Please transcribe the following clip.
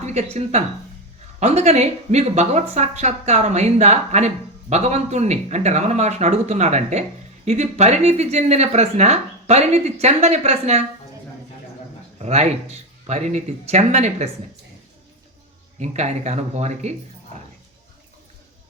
తాత్విక చింతన. అందుకని మీకు భగవత్ సాక్షాత్కారం అయిందా అని భగవంతుణ్ణి అంటే రమణ మహర్షిని అడుగుతున్నాడంటే ఇది పరిణితి చెందిన ప్రశ్న, పరిణితి చెందని ప్రశ్న? రైట్, పరిణితి చెందని ప్రశ్న. ఇంకా ఆయనకి అనుభవానికి రాలేదు.